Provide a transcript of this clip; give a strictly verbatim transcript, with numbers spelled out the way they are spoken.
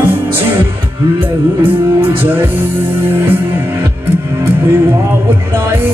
ชีวิตและหัวใจ ไม่ว่าวันไหน